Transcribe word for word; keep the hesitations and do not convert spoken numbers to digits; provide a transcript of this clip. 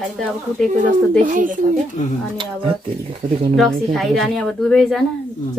त अब कुटेको जस्तो देखिएको छ क्या। अनि अब रक्सी खाइरहने अब दुवैजना।